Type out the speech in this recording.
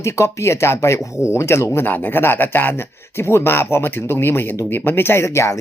ที่ก๊อปปี้อาจารย์ไปโอ้โหมันจะหลงขนาดไหนขนาดอาจารย์เนี่ยที่พูดมาพอมาถึงตรงนี้มาเห็นตรงนี้ มันไม่ใช่สักอย่างเลย